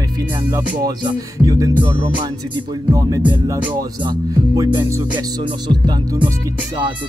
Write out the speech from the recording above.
Fine alla posa, io dentro romanzi tipo Il nome della rosa. Poi penso che sono soltanto uno schizzato.